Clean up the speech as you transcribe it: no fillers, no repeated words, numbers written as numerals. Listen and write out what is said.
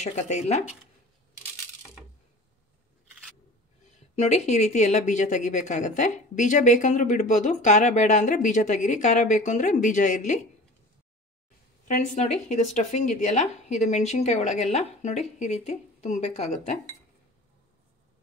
ಅವಶ್ಯಕತೆ ಇಲ್ಲ. ನೋಡಿ, ಈ ರೀತಿ ಎಲ್ಲ ಬೀಜ ತೆಗಿಬೇಕಾಗತ್ತೆ. ಬೀಜ ಬೇಕಂದ್ರೂ ಬಿಡ್ಬೋದು, ಖಾರ ಬೇಡ ಅಂದರೆ ಬೀಜ ತೆಗೀರಿ, ಖಾರ ಬೇಕು ಅಂದರೆ ಬೀಜ ಇರಲಿ. ಫ್ರೆಂಡ್ಸ್ ನೋಡಿ, ಇದು ಸ್ಟಫಿಂಗ್ ಇದೆಯಲ್ಲ, ಇದು ಮೆಣಸಿನ್ಕಾಯಿ ಒಳಗೆಲ್ಲ ನೋಡಿ ಈ ರೀತಿ ತುಂಬಬೇಕಾಗುತ್ತೆ.